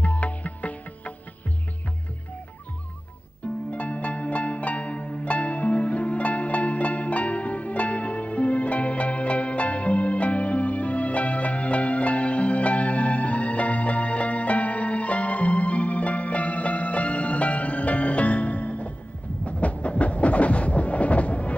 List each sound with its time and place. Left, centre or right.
0.0 s music: left
3.7 s music: left
19.4 s a sound: left